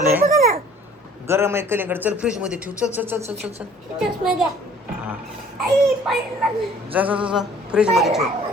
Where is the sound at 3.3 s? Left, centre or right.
Right.